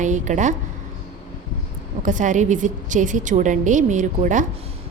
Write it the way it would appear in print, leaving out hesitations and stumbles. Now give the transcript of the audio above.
ఇక్కడ ఒకసారి విజిట్ చేసి చూడండి మీరు కూడా.